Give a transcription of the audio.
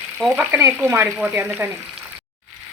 ఓ పక్కనే ఎక్కువ మాడిపోతాయి అందుకని.